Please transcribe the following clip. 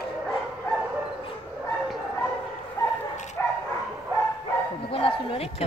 Quella sull'orecchio.